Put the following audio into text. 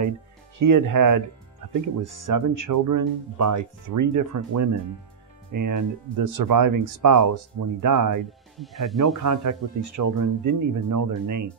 He had had, I think it was 7 children by 3 different women, and the surviving spouse, when he died, had no contact with these children, didn't even know their names.